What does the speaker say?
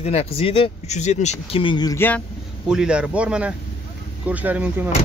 Qiziydi, 372 ming yurgan, polilari bor mana. Ko'rishlari mumkin mana.